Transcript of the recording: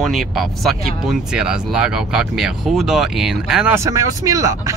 Pa vsaki punci razlagal, kako mi je hudo, in ena se me je usmilila.